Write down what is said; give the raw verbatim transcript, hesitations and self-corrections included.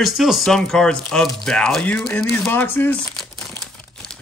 There's still some cards of value in these boxes.